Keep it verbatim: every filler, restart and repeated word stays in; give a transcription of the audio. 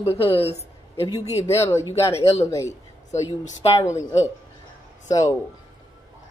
Because if you get better, you gotta elevate. So you spiraling up. So.